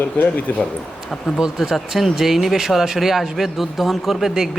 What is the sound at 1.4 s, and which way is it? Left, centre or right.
Speech, centre.